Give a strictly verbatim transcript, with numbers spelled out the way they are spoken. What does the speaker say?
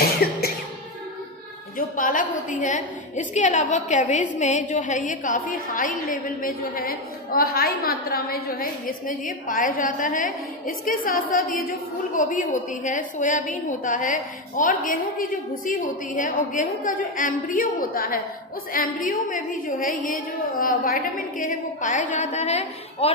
जो पालक होती है, इसके अलावा कैबेज में जो है ये काफ़ी हाई लेवल में जो है और हाई मात्रा में जो है इसमें ये पाया जाता है। इसके साथ साथ ये जो फूल गोभी होती है, सोयाबीन होता है और गेहूं की जो भूसी होती है और गेहूं का जो एम्ब्रियो होता है उस एम्ब्रियो में भी जो है ये जो विटामिन के है वो पाया जाता है। और।